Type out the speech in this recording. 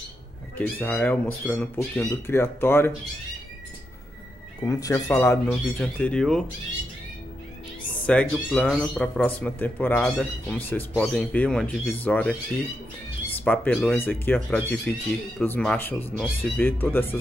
Aqui é Israel mostrando um pouquinho do criatório. Como tinha falado no vídeo anterior, segue o plano para a próxima temporada. Como vocês podem ver, uma divisória aqui, os papelões aqui, ó, para dividir para os machos não se ver. Todas essas